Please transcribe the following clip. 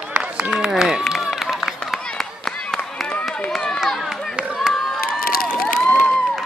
0.